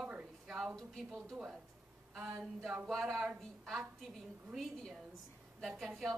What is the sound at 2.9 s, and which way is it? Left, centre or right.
A woman's voice, centre.